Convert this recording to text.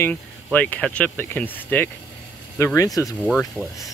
Like ketchup that can stick, the rinse is worthless.